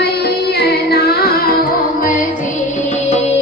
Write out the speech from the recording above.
ना ओम जी.